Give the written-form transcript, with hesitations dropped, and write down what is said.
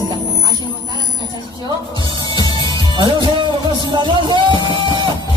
아시는 분 따라서 같이 하십시오. 안녕하세요. 반갑습니다. 안녕하세요.